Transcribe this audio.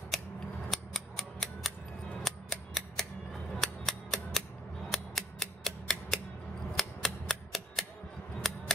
(no speech)